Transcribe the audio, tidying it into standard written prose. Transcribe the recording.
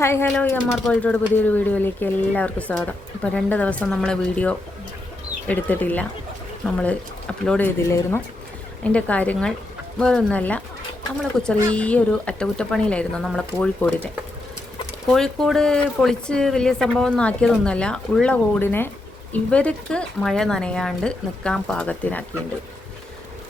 Hi hello, MR Kozhikode പുതിയൊരു വീഡിയോയിലേക്ക് എല്ലാവർക്കും സ്വാഗതം. ഇപ്പോൾ 2 ദിവസം നമ്മൾ വീഡിയോ എടുത്തിട്ടില്ല, നമ്മൾ അപ്ലോഡ് ചെയ്തില്ലായിരുന്നു. അതിന്റെ കാര്യങ്ങൾ വേറൊന്നുമല്ല, നമ്മളൊക്കെ ചെറിയൊരു അറ്റകുറ്റപ്പണിയിലായിരുന്നു നമ്മളെ കോഴിക്കോടിന്റെ. കോഴിക്കോട് പൊളിച്ച് വലിയ സംഭവമൊന്നും ആക്കിയതൊന്നുമല്ല, ഉള്ള കൂടിനെ ഇവർക്ക് മഴ നനയാണ്ട് നിൽക്കാൻ പാകത്തിനാക്കിയിട്ടുണ്ട്.